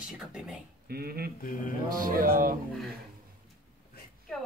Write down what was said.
You could be me. Mm-hmm. Sure.